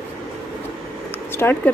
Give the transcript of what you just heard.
Start.